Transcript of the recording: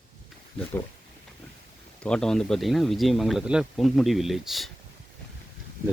இந்த தோட்டம் வந்து பார்த்திங்கன்னா விஜயமங்கலத்தில் பொன்முடி வில்லேஜ். இந்த